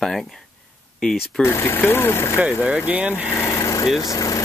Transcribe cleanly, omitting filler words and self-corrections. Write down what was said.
Think is pretty cool. Okay, there again is